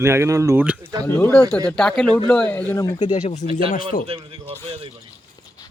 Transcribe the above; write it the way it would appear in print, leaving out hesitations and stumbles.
আগে না load. Load হতো তো টাকে লোড লো, এই জন্য মুখে দিয়ে এসে বসে রোজা মাস তো।